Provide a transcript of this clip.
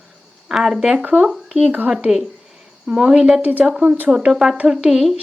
আর দেখো কি ঘটে। মহিলাটি যখন ছোট পাথরটি